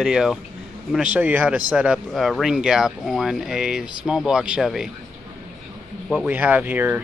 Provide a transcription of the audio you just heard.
Video. I'm going to show you how to set up a ring gap on a small block Chevy. What we have here